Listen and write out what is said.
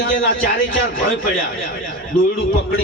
ચારે ચાર ભય પડ્યા, દોયડું પકડી.